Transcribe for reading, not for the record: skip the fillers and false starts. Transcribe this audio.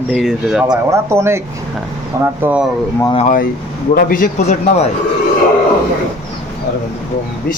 দিতে যাচ্ছে। ভাই ওনার তো অনেক, হ্যাঁ। ওনার তো মনে হয় গোটা 20 প্রজেক্ট না ভাই, 20।